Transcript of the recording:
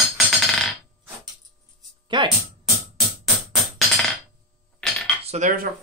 Okay. So there's our